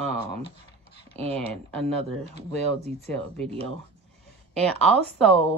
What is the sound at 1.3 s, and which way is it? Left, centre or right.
Speech, centre.